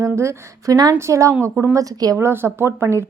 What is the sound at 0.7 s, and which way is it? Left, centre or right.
Speech, right.